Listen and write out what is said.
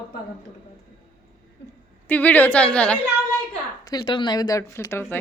ती व्हिडिओ चालू झाला. लावलाय का? फिल्टर नाही, विदाउट फिल्टरचा.